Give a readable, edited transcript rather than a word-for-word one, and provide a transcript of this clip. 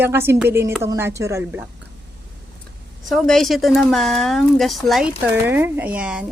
Yan kasing bili nitong natural black. So guys, ito namang gas lighter. Ayan.